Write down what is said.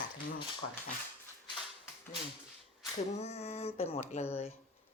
าศข้างนอกก่อนค่ะ นี่ ครึ้มไปหมดเลย